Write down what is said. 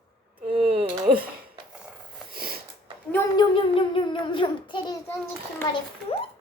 Nyom nyom nyom nyom nyom nyom nyom. Televizyon için var ya.